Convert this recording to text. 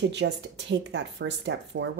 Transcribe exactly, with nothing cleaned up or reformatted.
To just take that first step forward.